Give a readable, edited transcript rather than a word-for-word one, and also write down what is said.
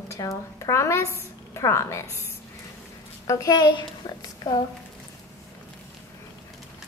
Tell. Promise? Promise. Okay, let's go.